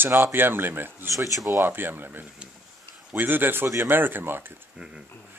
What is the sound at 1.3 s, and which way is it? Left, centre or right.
Speech, right.